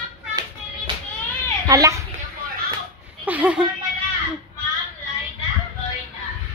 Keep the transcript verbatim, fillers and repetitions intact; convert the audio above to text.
Hala.